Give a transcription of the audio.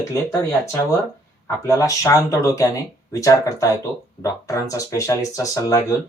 घेतले तर याच्यावर आपल्याला शांत डोक्याने विचार करता येतो, डॉक्टरांचा, स्पेशालिस्टचा सल्ला घेऊन.